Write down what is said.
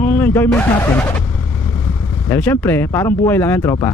Enjoyment natin. Pero syempre, parang buhay lang yan, tropa.